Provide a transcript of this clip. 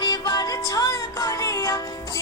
ছল করিয়া।